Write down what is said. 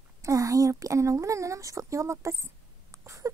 آه يا ربي، أنا لولا ان أنا مش فاضيالك بس.